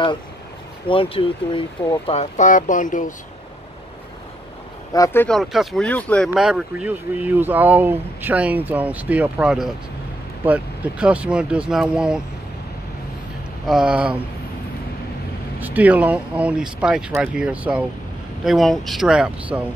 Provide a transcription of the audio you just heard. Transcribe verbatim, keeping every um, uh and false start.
One, two, three, four, five, five bundles. I think on the customer, we usually at Maverick, we usually use all chains on steel products, but the customer does not want um, steel on, on these spikes right here, so they want straps. So.